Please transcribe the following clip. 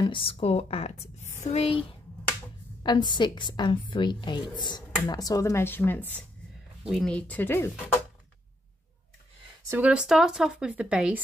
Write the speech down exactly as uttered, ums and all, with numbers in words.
Score at three and six and three eighths, and that's all the measurements we need to do. So we're going to start off with the base.